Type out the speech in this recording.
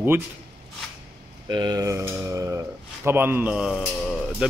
موجود. طبعا ده.